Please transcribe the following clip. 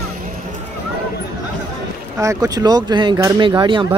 कुछ लोग जो हैं घर में गाड़ियाँ भर।